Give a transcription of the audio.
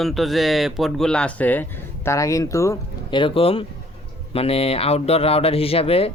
পর্যন্ত যে পোর্টগুলো আছে তারা কিন্তু এরকম মানে আউটডোর রাউটার হিসাবে।